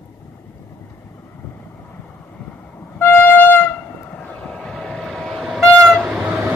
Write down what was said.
(no speech)